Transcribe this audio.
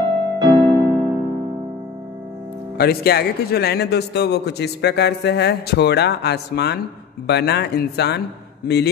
और इसके आगे की जो लाइन है दोस्तों वो कुछ इस प्रकार से है, छोड़ा आसमान बना इंसान, मिली।